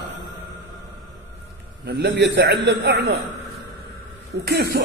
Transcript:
من لم يتعلم أعمى. وكيف؟